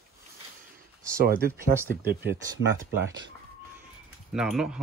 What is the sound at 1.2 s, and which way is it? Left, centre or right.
Speech, right.